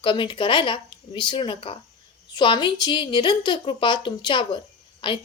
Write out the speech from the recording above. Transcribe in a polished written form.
Comment करायला विसरू नका. स्वामींची निरंतर कृपा तुमच्यावर आणि.